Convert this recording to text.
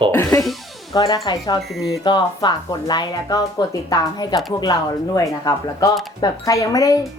ก็ถ้าใครชอบคลิปนี้ก็ฝากกดไลค์แล้วก็กดติดตามให้กับพวกเราด้วยนะครับ แล้วก็แบบใครยังไม่ได้